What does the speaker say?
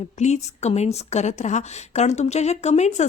Please comments करत राहा, कारण तुमच्या ज्या कमेंट्स.